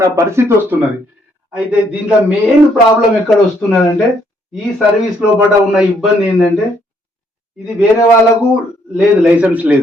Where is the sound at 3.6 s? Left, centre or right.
Left.